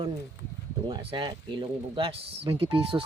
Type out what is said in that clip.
Tunga sa kilong bugas. 20 pesos.